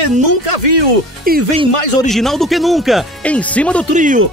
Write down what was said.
Nunca viu e vem mais original do que nunca, em cima do trio.